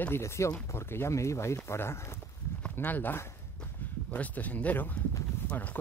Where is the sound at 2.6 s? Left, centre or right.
Left.